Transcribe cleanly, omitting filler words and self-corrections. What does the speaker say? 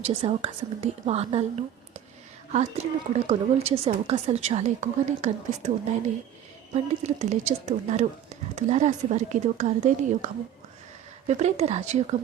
చేసే అవకాశం ఉంది. వాహనాలను, ఆస్తులను కూడా కొనుగోలు చేసే అవకాశాలు చాలా ఎక్కువగానే కనిపిస్తూ ఉన్నాయని పండితులు తెలియజేస్తూ ఉన్నారు. తులారాశి వారికి ఇది ఒక అరుదైన యోగము, విపరీత రాజయోగం.